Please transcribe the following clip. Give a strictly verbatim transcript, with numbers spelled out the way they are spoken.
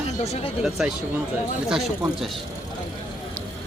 এটা চারশো পঞ্চাশ। এটা চারশো পঞ্চাশ।